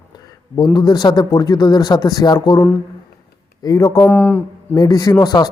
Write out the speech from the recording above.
বন্ধুদের সাথে, পরিচিতদের সাথে শেয়ার করুন। এই রকম মেডিসিন ও স্বাস্থ্য।